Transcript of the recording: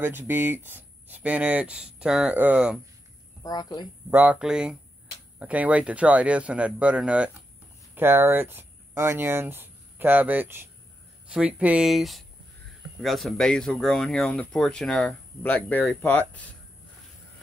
Cabbage, beets, spinach, broccoli. I can't wait to try this one, that butternut. Carrots, onions, cabbage, sweet peas. We got some basil growing here on the porch in our blackberry pots.